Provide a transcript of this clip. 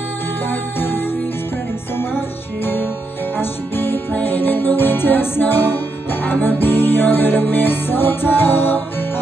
Light fill the streets, spreading so much cheer. I should be playing in the winter snow, but I'ma be under the mistletoe.